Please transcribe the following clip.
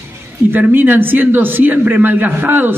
Y terminan siendo siempre malgastados.